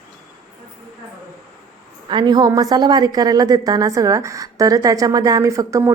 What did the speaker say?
आणि हो, मसाला बारीक करायला देताना सगळा, तर त्याच्यामध्ये आम्ही फक्त.